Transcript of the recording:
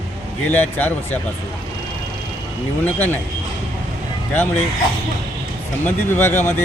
गेल्या 4 वर्षापासून निवडणुका नाही, त्यामुळे संबंधित विभागामध्ये.